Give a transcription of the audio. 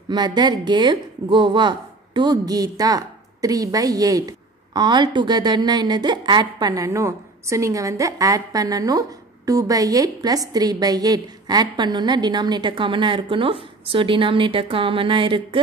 Mother gave guava to Geetha 3/8. All டுகெதர்னா என்னது? Add பண்ணணும். So நீங்கள் வந்து ஆட் பண்ணணும். 2/8 plus 3/8 add பண்ணணுன்னா டினாமினேட்டர் காமனாக இருக்கணும். ஸோ டினாமினேட்டர் காமனாக இருக்குது.